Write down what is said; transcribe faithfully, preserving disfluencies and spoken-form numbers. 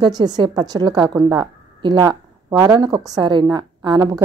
చేసే పచ్చళ్ళు కాకుండా ఇలా వారానికి ఒకసారైనా ఆనపకాయ.